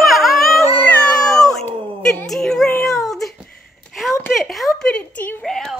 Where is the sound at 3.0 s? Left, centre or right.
Centre.